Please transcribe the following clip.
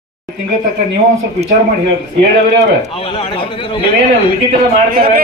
ತಿಂಗಳ ತನಕ ನೀವು ಒಂದ್ ಸ್ವಲ್ಪ ವಿಚಾರ ಮಾಡಿ ಹೇಳ್ರಿ. ಹೇಳವ್ರಿ ಅವ್ರ, ನೀವೇನು ವಿಸಿಟ್ ಮಾಡ್ತಾರ?